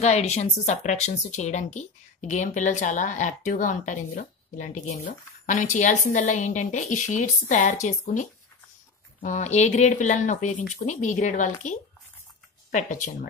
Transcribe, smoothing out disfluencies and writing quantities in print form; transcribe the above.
Editions subtractions చేయడానికి ఈ game పిల్లలు చాలా యాక్టివ్గా ఉంటారు ఇందులో. ఇలాంటి గేమ్లో మనం చేయాల్సిందల్లా ఏంటంటే ఈ షీట్స్ తయారు చేసుకుని ఏ గ్రేడ్ పిల్లల్ని ఉపయోగించుకుని బి గ్రేడ్ వాళ్ళకి పెట్టచ్చు అనమాట.